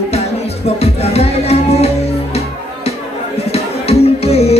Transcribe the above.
Pa rich, fòk nou travay latè pou n kreye.